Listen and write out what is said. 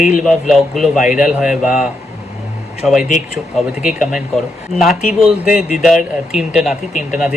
Reel বা ভ্লগগুলো viral হয় বা সবাই দেখছো, তবে থেকেই কমেন্ট করো। নাতি বলতে দিদার তিনটে নাতি।